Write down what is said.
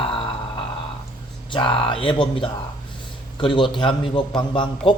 자, 예보입니다. 그리고 대한민국 방방.